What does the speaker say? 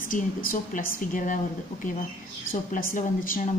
16க்கு. So plus figure தான் வருது. ஓகேவா? ஸோ ப்ளஸில் வந்துச்சுன்னா நம்ம